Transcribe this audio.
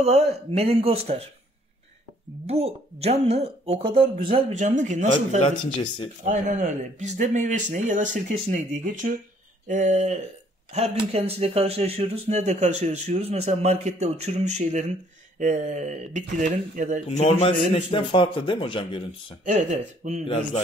Melanogaster. Bu canlı o kadar güzel bir canlı ki nasıl Latincesi. Aynen öyle. Bizde meyve sineği ya da sirke sineği diye geçiyor. Her gün kendisiyle karşılaşıyoruz. Nerede karşılaşıyoruz? Mesela markette o çürümüş şeylerin, bitkilerin ya da Bu normal sinekten farklı değil mi hocam görüntüsü? Evet. Bunun biraz daha.